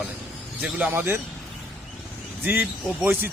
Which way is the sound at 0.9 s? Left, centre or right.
Right.